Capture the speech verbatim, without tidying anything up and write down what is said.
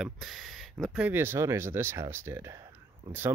And the previous owners of this house did. And some